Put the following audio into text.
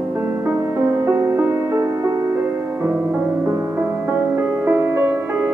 (no speech)